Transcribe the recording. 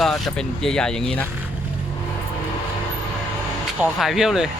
ก็จะเป็นใหญ่ๆอย่างนี้นะ ของขายเพียบเลย